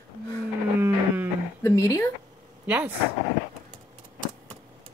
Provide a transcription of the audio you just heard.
The media? Yes.